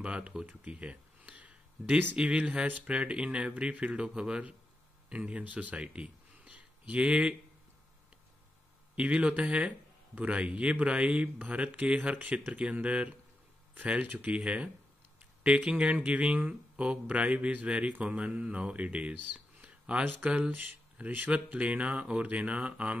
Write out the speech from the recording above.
बात हो चुकी है। This evil has spread in every field of our Indian society. ये इविल होता है बुराई, ये बुराई भारत के हर क्षेत्र के अंदर फैल चुकी है। Taking and giving of bribe is very common nowadays. आजकल रिश्वत लेना और देना आम।